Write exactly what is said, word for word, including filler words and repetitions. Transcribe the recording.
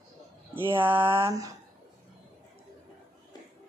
Jihan.